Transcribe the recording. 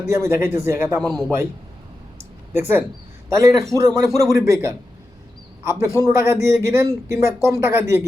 দিয়ে আমি দেখাইতেছি, এক হাতে আমার মোবাইল, দেখছেন? তাহলে এটা পুরো মানে পুরোপুরি বেকার। আপনি 15 টাকা দিয়ে কিনেন কিংবা কম টাকা দিয়ে।